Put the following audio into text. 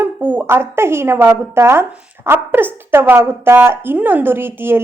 ಕುವೆಂಪು ಅರ್ಥಹೀನವಾಗುತ್ತಾ, ಅಪ್ರಸ್ತುತವಾಗುತ್ತಾ ಇನ್ನೊಂದು ರೀತಿಯಲ್ಲಿ.